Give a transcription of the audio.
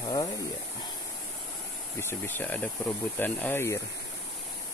Bahaya. Bisa-bisa ada perebutan air.